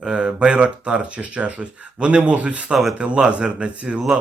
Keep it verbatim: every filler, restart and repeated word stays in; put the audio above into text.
Байрактар чи ще щось. Вони можуть ставити лазерне ці,